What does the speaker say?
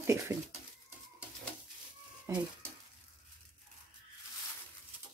تقفل اهي.